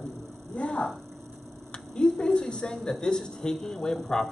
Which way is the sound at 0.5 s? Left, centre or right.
Centre.